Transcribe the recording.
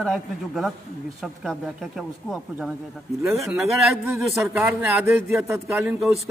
आयुक्त ने जो गलत शब्द का व्याख्या किया उसको आपको जाना चाहिए था। नगर आयुक्त ने जो सरकार ने आदेश दिया तत्कालीन का, उसका।